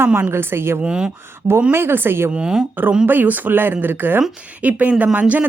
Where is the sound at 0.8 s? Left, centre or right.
Centre.